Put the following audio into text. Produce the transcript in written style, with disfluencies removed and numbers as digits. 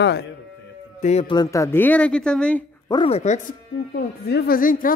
Tem a plantadeira aqui também. Porra, mas como é que você conseguiu fazer entrar?